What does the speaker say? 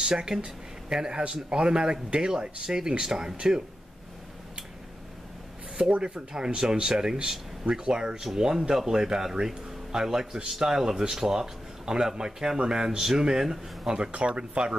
Second, and it has an automatic daylight savings time too. 4 different time zone settings, requires one AA battery. I like the style of this clock. I'm gonna have my cameraman zoom in on the carbon fiber.